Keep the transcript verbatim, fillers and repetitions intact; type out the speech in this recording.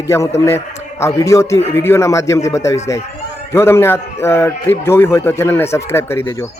જગ્યા હું તમને આ વિડીયોથી વિડીયોના માધ્યમથી બતાવીશ ગાઈસ. જો તમને આ ટ્રીપ જોવી હોય તો ચેનલને સબસ્ક્રાઈબ કરી દેજો.